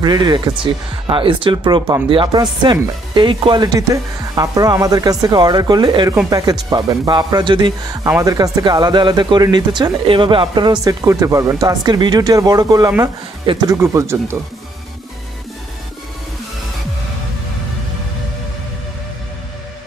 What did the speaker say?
Ready রেখেছি still pro pump দিয়ে। আপনারা সেম এই কোয়ালিটিতে আপনারা আমাদের কাছ থেকে অর্ডার করলে এরকম প্যাকেজ পাবেন, বা আপনারা যদি আমাদের কাছ থেকে আলাদা আলাদা করে নিতে চান এভাবে আপনারাও সেট করতে পারবেন। তো আজকের ভিডিওটি আর বড় করলাম না, এতটুকু পর্যন্ত।